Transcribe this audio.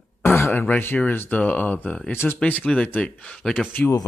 And right here is the it's just basically like a few of